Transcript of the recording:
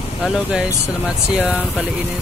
Halo guys, selamat siang. Kali ini